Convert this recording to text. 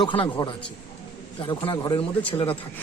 13খানা ঘর আছে, 13খানা ঘরের মধ্যে ছেলেরা থাকে।